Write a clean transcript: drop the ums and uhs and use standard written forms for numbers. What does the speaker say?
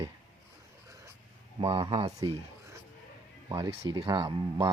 มา 54 มาเลข4เลข5มา